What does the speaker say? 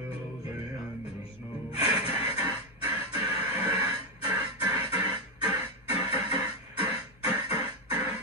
In the snow.